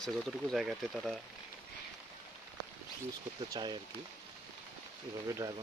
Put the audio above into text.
যতটুকু জায়গাতে তারা ইউজ করতে চায় আর কি, এভাবে ড্রাগন।